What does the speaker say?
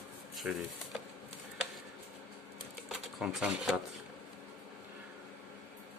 Czyli koncentrat.